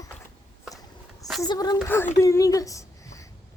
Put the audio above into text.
Size buranın halini göster.